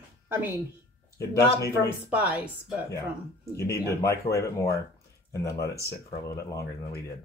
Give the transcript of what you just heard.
I mean, it does need from spice, but from... You need to microwave it more and then let it sit for a little bit longer than we did.